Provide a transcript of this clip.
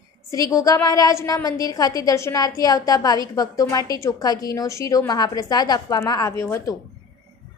શ્રી ગોગા મહારાજના મંદિર ખાતે દર્શનાર્થે આવતા ભાવિક ભક્તો માટે ચોખ્ખા ઘીનો શીરો મહાપ્રસાદ આપવામાં આવ્યો હતો.